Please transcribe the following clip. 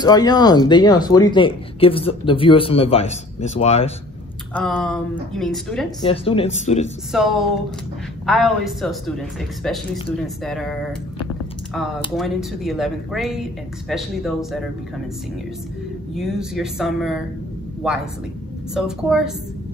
Are young. They're young. So what do you think? Give the viewers some advice, Miss Wise. You mean students? Yeah, students. So I always tell students, especially students that are going into the 11th grade, and especially those that are becoming seniors, use your summer wisely. So of course,